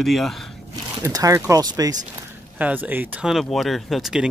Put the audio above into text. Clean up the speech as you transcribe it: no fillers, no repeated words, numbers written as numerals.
The entire crawl space has a ton of water that's getting